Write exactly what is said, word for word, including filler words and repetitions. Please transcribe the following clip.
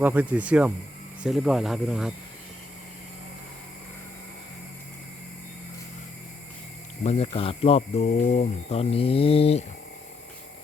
ว่าเพิ่นสิเชื่อมเสร็จเรียบร้อยแล้วครับพี่น้องครับ บรรยากาศรอบโดมตอนนี้